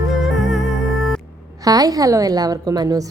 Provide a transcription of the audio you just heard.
Hi hello എല്ലാവർക്കും അനൂസ്.